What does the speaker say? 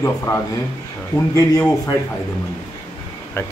जो अफराद हैं उनके लिए वो फैट फ़ायदेमंद है।